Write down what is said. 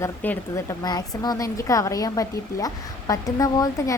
പകർത്തിയെടുത്തത് കേട്ടോ. മാക്സിമം ഒന്നും എനിക്ക് കവർ ചെയ്യാൻ പറ്റിയിട്ടില്ല. പറ്റുന്ന പോലത്തെ ഞാൻ.